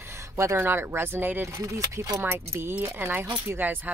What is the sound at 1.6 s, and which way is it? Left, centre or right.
Speech, right.